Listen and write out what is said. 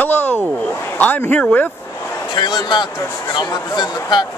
Hello, I'm here with Kalen Matthews, and I'm representing the Pack.